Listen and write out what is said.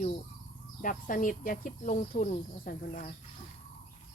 อยู่ ดับสนิทอย่าคิดลงทุนว่าซั่นเพิ่นว่า